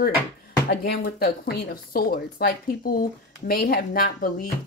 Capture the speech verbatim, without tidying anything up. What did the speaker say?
Again, with the Queen of Swords, like people may have not believed.